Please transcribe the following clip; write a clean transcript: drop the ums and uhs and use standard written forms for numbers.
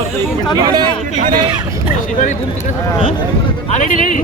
Ready ready.